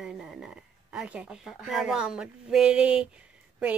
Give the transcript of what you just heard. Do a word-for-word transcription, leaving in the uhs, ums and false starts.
No, no, no. Okay. My mum would really, really.